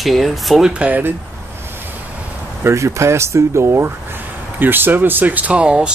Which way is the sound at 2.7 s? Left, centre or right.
Right.